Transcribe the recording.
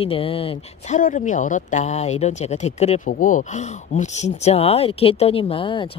는 살얼음이 얼었다 이런 제가 댓글을 보고 어머 진짜 이렇게 했더니만.